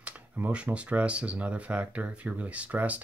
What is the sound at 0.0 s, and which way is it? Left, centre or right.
Speech, centre.